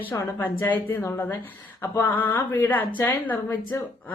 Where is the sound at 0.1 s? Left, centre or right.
Left.